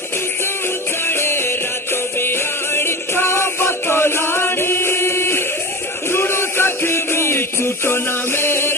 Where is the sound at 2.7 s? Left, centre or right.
Left.